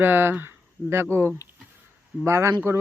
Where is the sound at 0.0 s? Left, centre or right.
Right.